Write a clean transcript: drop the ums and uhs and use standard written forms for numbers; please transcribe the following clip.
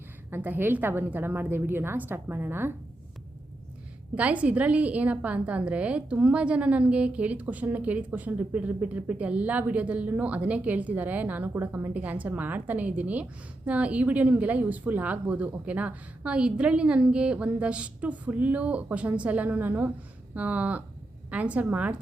ಅಂತ ಹೇಳ್ತಾ ಬನ್ನಿ, ತಡ ಮಾಡದೆ ವಿಡಿಯೋನ ಸ್ಟಾರ್ಟ್ ಮಾಡೋಣ. ಗಾಯ್ಸ್, ಇದರಲ್ಲಿ ಏನಪ್ಪ ಅಂತ ಅಂದರೆ, ತುಂಬ ಜನ ನನಗೆ ಕೇಳಿದ ಕ್ವಶನ್ನ ಕೇಳಿದ question repeat repeat repeat ಎಲ್ಲ ವಿಡಿಯೋದಲ್ಲೂ ಅದನ್ನೇ ಕೇಳ್ತಿದ್ದಾರೆ. ನಾನು ಕೂಡ ಕಮೆಂಟಿಗೆ ಆನ್ಸರ್ ಮಾಡ್ತಾನೇ ಇದ್ದೀನಿ. ಈ ವಿಡಿಯೋ ನಿಮಗೆಲ್ಲ ಯೂಸ್ಫುಲ್ ಆಗ್ಬೋದು, ಓಕೆನಾ? ಇದರಲ್ಲಿ ನನಗೆ ಒಂದಷ್ಟು ಫುಲ್ಲು ಕ್ವಶನ್ಸ್ ಎಲ್ಲನೂ ನಾನು ಆನ್ಸರ್ ಮಾಡ್ತೀನಿ.